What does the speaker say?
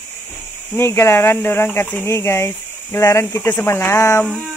Ni gelaran dorang kat sini, guys. Gelaran kita semalam.